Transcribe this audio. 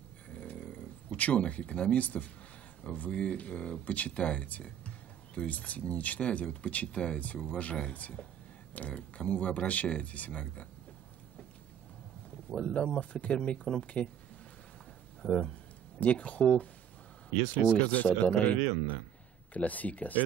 Ученых, экономистов вы почитаете? То есть не читаете, а вот почитаете, уважаете. К кому вы обращаетесь иногда? والا ما فکر می‌کنم که یک خو Если сказать откровенно, کلاسیک است.